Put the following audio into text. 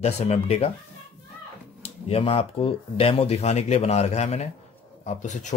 10 MFD का। यह मैं आपको डेमो दिखाने के लिए बना रखा है मैंने, आप तो इसे।